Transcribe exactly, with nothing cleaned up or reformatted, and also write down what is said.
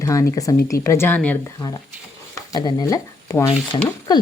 ಸಾಂವಿಧಾನಿಕ ಸಮಿತಿ, ಪ್ರಜಾ ನಿರ್ಧಾರ, ಅದನ್ನೆಲ್ಲ ಪಾಯಿಂಟ್ಸನ್ನು ಕಲ್.